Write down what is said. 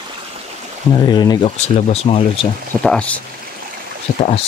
Naririnig ako sa labas, mga lods, ah. Sa taas. Sa taas.